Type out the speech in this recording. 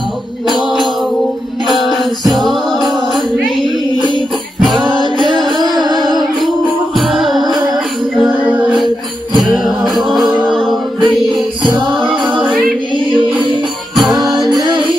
Allahumma sholli ala Muhammad, ya Rabbi sholli.